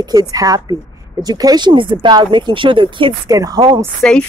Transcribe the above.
Kids happy. Education is about making sure their kids get home safe.